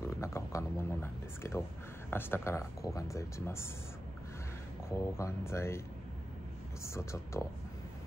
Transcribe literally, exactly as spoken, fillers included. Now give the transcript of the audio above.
なんか他のものなんですけど、明日から抗がん剤打ちます。抗がん剤打つとちょっと。